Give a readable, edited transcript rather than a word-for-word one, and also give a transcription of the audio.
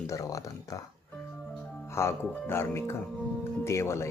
ಸುಂದರವಾದಂಥ ಹಾಗೂ ಧಾರ್ಮಿಕ ದೇವಾಲಯ.